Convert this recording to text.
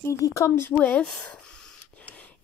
He comes with